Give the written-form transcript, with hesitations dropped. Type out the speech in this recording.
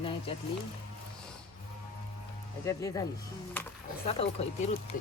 नाही ह्याच्यातली झाली. असा तो खंय ती रुततली.